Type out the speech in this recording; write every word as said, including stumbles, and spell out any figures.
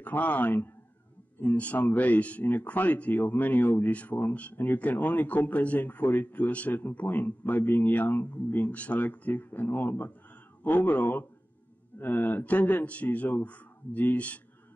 Decline in some ways in the quality of many of these forms, and you can only compensate for it to a certain point by being young, being selective and all. But overall, uh, tendencies of these